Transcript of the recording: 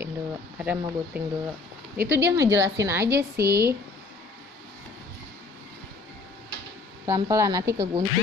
Dulu, kadang mau gunting dulu. Itu dia ngejelasin aja sih. Pelan-pelan nanti kegunting.